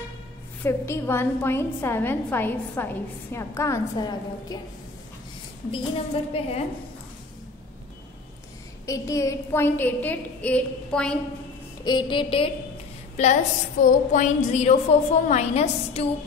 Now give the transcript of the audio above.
51.755, ये आपका आंसर आ गया। Okay, B number पे है 88.88, 8.888 plus 4.044 minus 2.